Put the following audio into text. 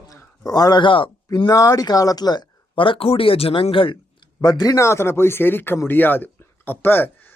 அழகா பின்னாடி காலத்தில் வரக்கூடிய ஜனங்கள் பத்ரிநாதனை போய் சேவிக்க முடியாது. அப்போ